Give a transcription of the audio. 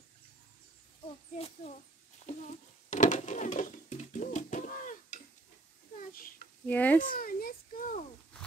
Oh, there's no. Gosh. Yes. Come on, let's go.